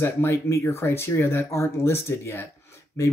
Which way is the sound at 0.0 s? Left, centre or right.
Left.